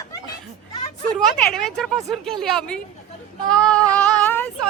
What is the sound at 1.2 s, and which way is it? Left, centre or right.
A woman's voice, centre.